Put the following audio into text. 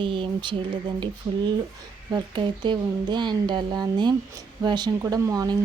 ఏం చేయలేదండి, full work అయితే ఉంది. అండ్ అలానే వర్షం కూడా మార్నింగ్.